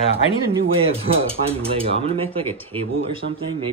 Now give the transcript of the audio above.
I need a new way of finding Lego. I'm gonna make like a table or something. Maybe.